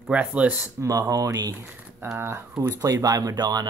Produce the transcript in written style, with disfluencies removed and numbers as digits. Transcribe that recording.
Breathless Mahoney, who was played by Madonna.